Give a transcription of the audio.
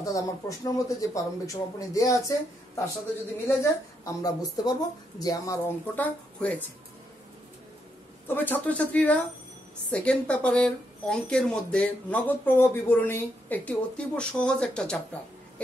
অর্থাৎ আমার প্রশ্নের মধ্যে যে প্রারম্ভিক সমাপনী দেয়া আছে তার সাথে যদি মিলে যায় আমরা বুঝতে পারবো যে আমার অঙ্কটা হয়েছে। তবে ছাত্রছাত্রীরা, সেকেন্ড পেপারের অঙ্কের মধ্যে নগদ প্রবাহ বিবরণী একটি অতীব সহজ একটা চ্যাপ্টার।